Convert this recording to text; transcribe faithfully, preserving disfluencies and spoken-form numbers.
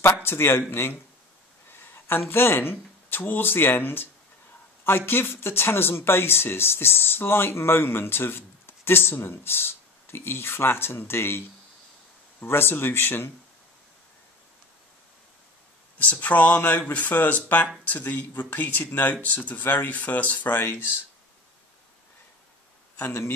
Back to the opening, and then towards the end I give the tenors and basses this slight moment of dissonance, the E flat and D, resolution. The soprano refers back to the repeated notes of the very first phrase, and the